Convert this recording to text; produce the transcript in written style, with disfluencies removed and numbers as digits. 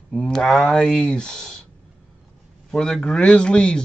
Nice. For the Grizzlies,